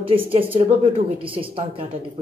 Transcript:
Potresti essere proprio tu che ti sei stancata di